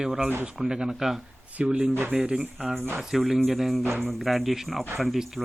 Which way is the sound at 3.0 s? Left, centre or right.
Centre.